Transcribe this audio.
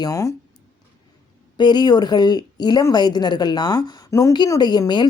பெரியோர்கள், இளம் வயதினர்கள்லாம் நொங்கினுடைய மேல்.